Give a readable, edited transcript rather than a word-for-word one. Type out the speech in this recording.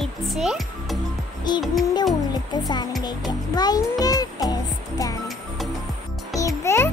ഇതിന്റെ ഉള്ളിലത്തെ സാധനം കഴിക്കാം, ഭയങ്കര ടേസ്റ്റാണ് ഇത്.